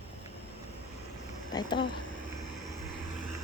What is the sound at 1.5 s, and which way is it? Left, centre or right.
Speech, centre.